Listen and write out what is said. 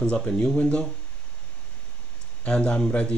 Opens up a new window, and I'm ready.